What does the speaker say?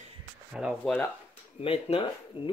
Alors voilà, maintenant, nous